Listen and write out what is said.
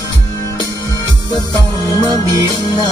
บ่ต้องมาเบียงหน้า